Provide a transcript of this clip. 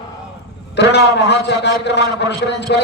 తిరునాళ్ళ మహోత్సవ కార్యక్రమాన్ని పురస్కరించుకొని.